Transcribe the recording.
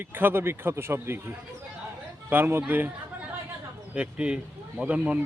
বিখ্যাত বিখ্যাত সব দিঘি, তার মধ্যে একটি মদনমোহন।